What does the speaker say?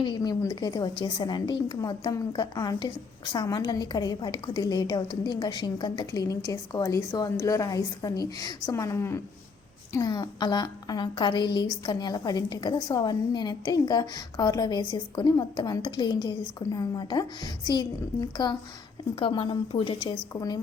మీ ముందుకైతే వచ్చేసానండి. ఇంకా మొత్తం ఇంకా అంటే సామాన్లన్నీ కడిగేపాటికి కొద్దిగా లేట్ అవుతుంది. ఇంకా షింక్ అంతా క్లీనింగ్ చేసుకోవాలి. సో అందులో రైస్ కానీ, సో మనం అలా కర్రీ లీవ్స్ కానీ అలా పడి ఉంటాయి కదా, సో అవన్నీ నేనైతే ఇంకా కవర్లో వేసేసుకొని మొత్తం అంతా క్లీన్ చేసేసుకున్నాను అనమాట. సో ఇంకా ఇంకా మనం పూజ చేసుకొని.